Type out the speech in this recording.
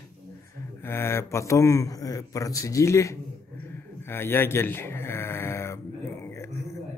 Потом процедили ягель.